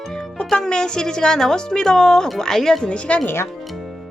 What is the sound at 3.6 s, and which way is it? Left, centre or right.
Music, centre.